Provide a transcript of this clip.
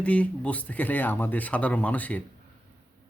বুঝতে গেলে আমাদের সাধারণ মানুষের।